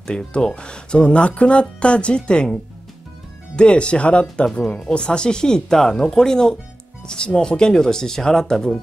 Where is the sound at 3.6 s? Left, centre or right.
Left.